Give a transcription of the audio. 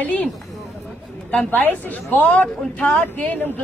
Berlin. Dann weiß ich, Wort und Tat gehen im